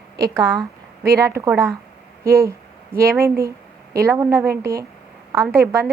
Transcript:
ఇక విరాట్ కూడా, ఏమైంది, ఇలా ఉన్నావేంటి, అంత ఇబ్బంది?